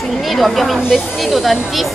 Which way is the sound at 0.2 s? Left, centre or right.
Centre.